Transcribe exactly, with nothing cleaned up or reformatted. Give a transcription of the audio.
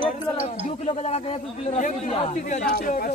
एक किलो दो किलो के लगा के एक किलो रस्सी दिया।